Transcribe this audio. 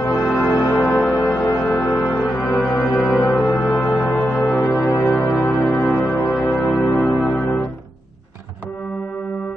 (no speech)